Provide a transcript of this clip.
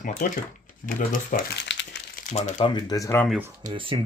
Шматочок буде достатньо. У мене там він десь грамів 7.